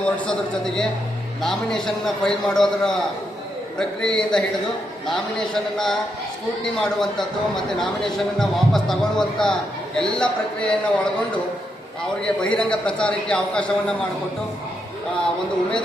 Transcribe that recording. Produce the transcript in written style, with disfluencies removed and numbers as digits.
ಹೊರಡಿಸೋದ್ರ ಜೊತೆಗೆ ನಾಮಿನೇಷನ್ನ ಫೈಲ್ ಮಾಡೋದರ ಪ್ರಕ್ರಿಯೆಯಿಂದ ಹಿಡಿದು ನಾಮಿನೇಷನನ್ನು ಸ್ಕ್ರೂಟ್ನಿ ಮಾಡುವಂಥದ್ದು ಮತ್ತು ನಾಮಿನೇಷನನ್ನು ವಾಪಸ್ ತಗೊಳ್ಳುವಂಥ ಎಲ್ಲ ಪ್ರಕ್ರಿಯೆಯನ್ನು ಒಳಗೊಂಡು ಅವರಿಗೆ ಬಹಿರಂಗ ಪ್ರಚಾರಕ್ಕೆ ಅವಕಾಶವನ್ನು ಮಾಡಿಕೊಟ್ಟು ಒಂದು ಉಮೇದು.